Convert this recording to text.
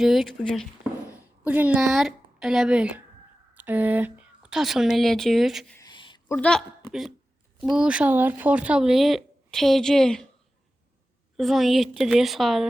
Bu gün. Bu günlər elə bil qutu açılımı eləyəcəyik. Burada biz, bu uşaqlar portable TC 117 deyə sayılır.